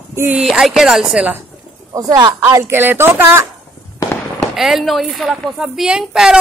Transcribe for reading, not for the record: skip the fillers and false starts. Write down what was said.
Y hay que dársela. O sea, al que le toca, él no hizo las cosas bien, pero.